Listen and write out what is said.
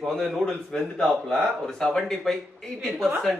இப்போ வந்து நூடுல்ஸ் வெந்துட்டாப்ல ஒரு 75-80%.